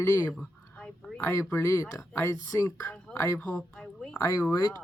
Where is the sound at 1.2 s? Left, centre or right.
Left.